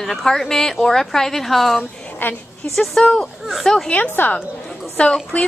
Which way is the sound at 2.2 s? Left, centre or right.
Left.